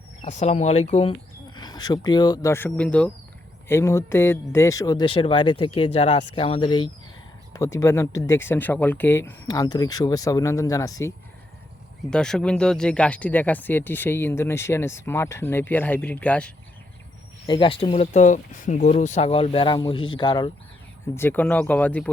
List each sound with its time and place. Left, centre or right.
0.2 s speech: left
1.5 s speech: centre
12.1 s speech: centre
17.4 s speech: left
21.2 s speech: centre